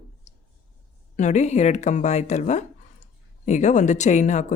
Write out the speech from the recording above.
ನೋಡಿ, ಎರಡು ಕಂಬ ಆಯ್ತಲ್ವ? ಈಗ ಒಂದು ಚೈನ್ ಹಾಕೋ.